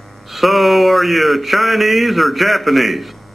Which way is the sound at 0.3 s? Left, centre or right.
Centre.